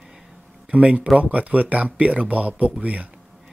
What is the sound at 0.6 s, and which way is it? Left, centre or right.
Speech, right.